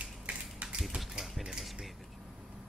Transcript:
People's clapping, it must be a good.